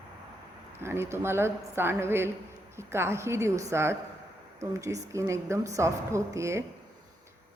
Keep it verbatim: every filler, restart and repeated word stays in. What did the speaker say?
आणि तुम्हाला जाणवेल की काही दिवसात तुमची स्किन एकदम सॉफ्ट होती आहे.